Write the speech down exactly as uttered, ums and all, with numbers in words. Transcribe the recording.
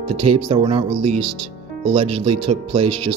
The tapes that were not released allegedly took place just